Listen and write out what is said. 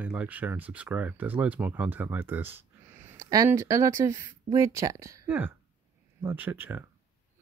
Like, share, and subscribe. There's loads more content like this. And a lot of weird chat. Yeah, a lot of chit chat.